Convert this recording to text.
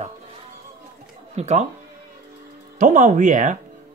그러니까 도마 위에.